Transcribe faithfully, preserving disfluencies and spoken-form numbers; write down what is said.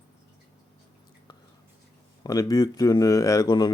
Hani büyüklüğünü, ergonomi.